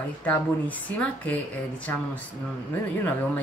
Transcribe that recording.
Qualità buonissima che diciamo io non avevo mai.